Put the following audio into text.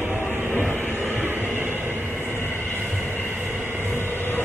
(no speech)